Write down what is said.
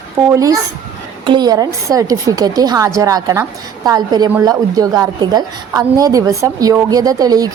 Police clearance certificate ഹാജരാക്കണം. താൽപ്പര്യമുള്ള ഉദ്യോഗാർത്ഥികൾ അന്നേ ദിവസം യോഗ്യത തെളിയിക്കുന്ന.